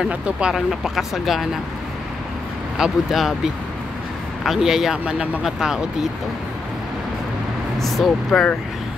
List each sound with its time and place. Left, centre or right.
0.1 s speech: centre
2.8 s speech: centre
4.4 s speech: centre
7.8 s speech: centre
8.3 s speech: centre